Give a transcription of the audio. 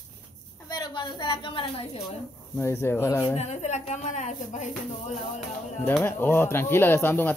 Pero cuando está la cámara no dice hola. No dice hola, ve. Cuando está la cámara se va diciendo hola, hola, hola. Mira, ve. Oh, tranquila, le está dando un